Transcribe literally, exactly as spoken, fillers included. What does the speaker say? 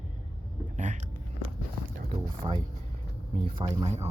นะ เดี๋ยวดูไฟ มีไฟไหมอ๋อ